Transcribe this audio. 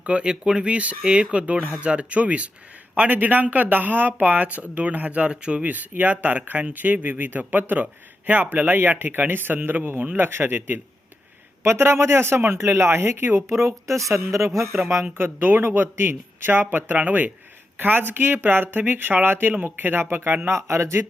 19/1/2024 आणि दिनांक 10/5/2024 या तारखांचे विविध पत्र हे आपल्याला या ठिकाणी संदर्भ म्हणून लक्षात येतील. पत्रामध्ये असं म्हटलेलं आहे की उपरोक्त संदर्भ क्रमांक 2 व 3च्या पत्रान्वये खाजगी प्राथमिक शाळातील मुख्याध्यापकांना अर्जित.